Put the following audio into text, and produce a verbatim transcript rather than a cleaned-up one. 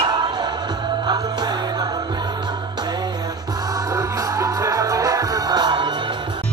I'm the man, I'm the man, I'm the man. Well, you can tell everybody.